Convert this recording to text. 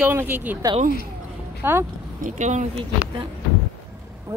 Ikaw ang nakikita, oh. Ha? Ikaw ang nakikita.